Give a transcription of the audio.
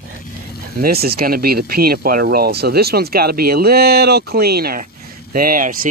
And this is going to be the peanut butter roll. So this one's got to be a little cleaner. There, see?